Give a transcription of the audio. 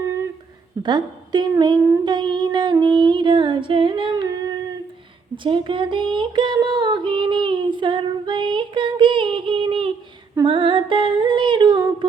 భక్తి మెండైన నీరాజనం. జగదేక మోహిని సర్వైక గేహిని మా తల్లి రూపు.